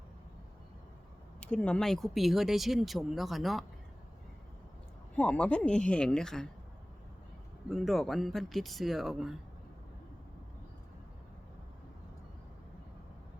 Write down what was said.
ขึ้นมาใหม่คู่ปีเฮอได้ชื่นชมเนาะค่ะเนาะ หอมมาเพิ่นมีแฮงเด้อค่ะ เบิ่งดอกอันเพิ่นติดเชื้อออกมา